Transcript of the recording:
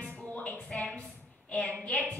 School exams and getting.